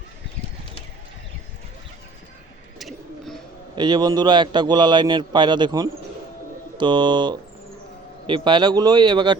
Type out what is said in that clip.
এই যে বন্ধুরা, একটা গোলা লাইনের পায়রা দেখুন। তো এই পায়রাগুলোই এবার।